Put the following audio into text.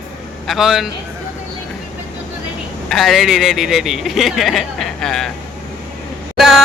এখন হ্যাঁ, ready ready ready. হ্যাঁ।